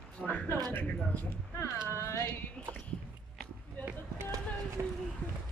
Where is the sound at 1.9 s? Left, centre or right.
Left.